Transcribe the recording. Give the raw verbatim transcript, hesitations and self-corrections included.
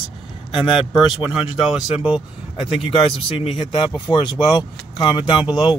And that burst one hundred dollar symbol. I think you guys have seen me hit that before as well. Comment down below.